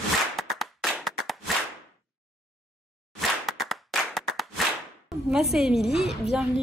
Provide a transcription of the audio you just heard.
Moi c'est Émilie, bienvenue.